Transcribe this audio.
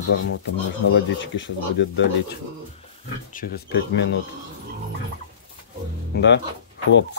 Обормотам нужно водички сейчас будет долить через 5 минут. Да, хлопцы?